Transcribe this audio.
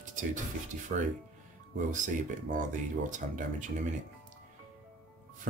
52 to 53. We'll see a bit more of the wartime damage in a minute.